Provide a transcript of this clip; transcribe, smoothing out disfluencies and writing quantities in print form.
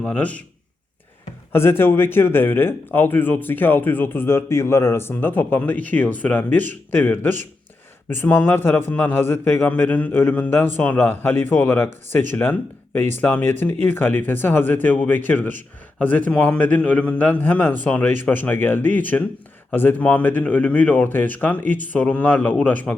Tanımlanır. Hz. Ebubekir devri 632-634'lü yıllar arasında toplamda 2 yıl süren bir devirdir. Müslümanlar tarafından Hz. Peygamber'in ölümünden sonra halife olarak seçilen ve İslamiyet'in ilk halifesi Hz. Ebubekir'dir. Hz. Muhammed'in ölümünden hemen sonra iş başına geldiği için Hz. Muhammed'in ölümüyle ortaya çıkan iç sorunlarla uğraşmak